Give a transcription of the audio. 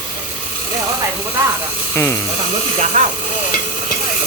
เนี่ยเขาใส่คูโบต้าอะ อืม เราทำรถฉีดยาข้าว